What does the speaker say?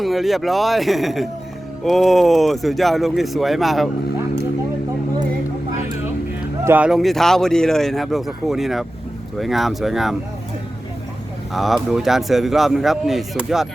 เรียบร้อย โอ้สุดยอดลูกนี้สวยมากครับ จ่อลงที่เท้าพอดีเลยนะครับลูกสักครู่นี้นะครับ สวยงามสวยงาม เอาครับดูจานเสิร์ฟอีกรอบนึงครับนี่สุดยอด